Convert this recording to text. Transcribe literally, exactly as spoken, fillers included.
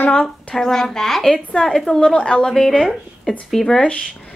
Tylenol. Is that bad? It's uh, it's a little elevated. It's feverish.